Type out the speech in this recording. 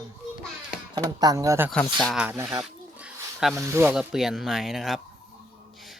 ถ้ามันตันก็ทำความสะอาดนะครับ ถ้ามันรั่วก็เปลี่ยนใหม่นะครับ